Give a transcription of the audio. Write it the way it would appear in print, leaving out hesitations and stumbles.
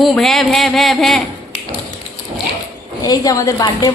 ভ্যা ভ্যা ভ্যা ভ্যা। এই যে আমাদের বার্থডে।